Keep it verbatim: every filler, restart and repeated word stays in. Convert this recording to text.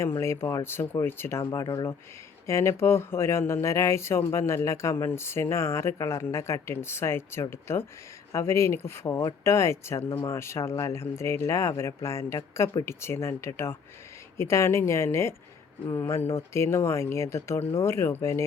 നമ്മൾ ഈ ബോൾസും കുഴിച്ചിടാൻ പാടുള്ളൂ. ഞാനിപ്പോൾ ഒരു ഒന്നൊന്നര ആഴ്ച മുമ്പ് നല്ല കമൻസിന് ആറ് കളറിന്റെ കട്ടിൻസ് അയച്ചു കൊടുത്തു. അവർ എനിക്ക് ഫോട്ടോ അയച്ചു തന്നു. മാഷാ അല്ലാ, അൽഹംദുലില്ലാ, അവരെ പ്ലാന്റൊക്കെ പിടിച്ചെന്ന് കേട്ടോ. ഇതാണ് ഞാൻ മണ്ണൂത്തിന്ന് വാങ്ങിയത്, തൊണ്ണൂറ് രൂപേന്.